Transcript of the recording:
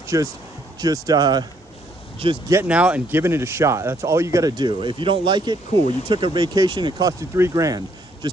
Just getting out and giving it a shot. That's all you got to do. If you don't like it, cool. You took a vacation, it cost you 3 grand. Just